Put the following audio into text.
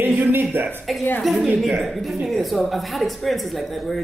And you need that. You definitely need that. You definitely need that. So I've had experiences like that where.